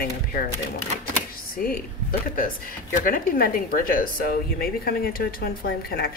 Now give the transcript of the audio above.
Up here, they want me to see. Look at this. You're going to be mending bridges, so you may be coming into a twin flame connection.